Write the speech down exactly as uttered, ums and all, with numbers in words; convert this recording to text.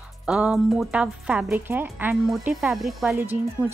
आ, मोटा फैब्रिक है एंड मोटे फैब्रिक वाले जीन्स मुझे।